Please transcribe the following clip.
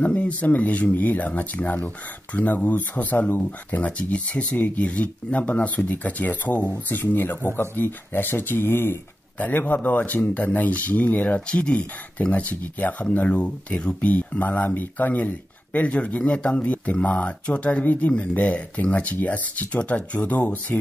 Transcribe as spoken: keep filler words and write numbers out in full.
나메 사메 레줌 일 가 치 나루 두나구 소살루 테 가 치기 세세기 릭 남바나 수디 까치 소 세슈니라 고갑디 라샤치 예 달레 파바와친 다 나이 신 레라 치디 테 가 치기 갸갑나루 테 루피 말라미 깡일 펠저기 네 땅디 테 마 쪼타르비디 멤베 테 가 치기 아스치 쪼타 조도.